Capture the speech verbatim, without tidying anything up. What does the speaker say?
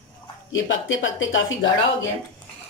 ये पकते पकते काफ़ी गाढ़ा हो गया।